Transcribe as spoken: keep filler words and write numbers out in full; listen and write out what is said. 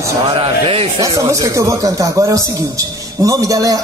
Parabéns, Senhor. Essa música que eu vou cantar agora é o seguinte: o nome dela é